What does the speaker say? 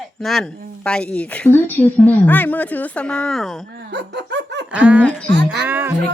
นั่น ไปอีก Bluetooth mode. ไอ้มือถือสมอ Connected.